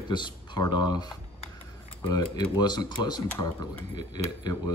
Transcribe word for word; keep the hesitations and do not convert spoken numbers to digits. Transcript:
This part off, but it wasn't closing properly. It, it, it was.